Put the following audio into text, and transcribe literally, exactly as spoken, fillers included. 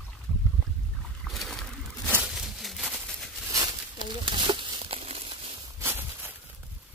ยังเยอะไป